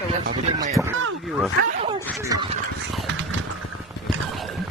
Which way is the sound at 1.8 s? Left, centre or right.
Centre.